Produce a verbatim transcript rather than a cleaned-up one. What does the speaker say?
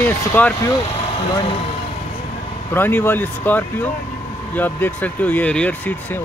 Scorpio, पुरानी पुरानी वाली स्कॉर्पियो, ये आप देख सकते हो, ये रियर सीट्स हैं।